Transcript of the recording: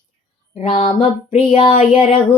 रामप्रियाय।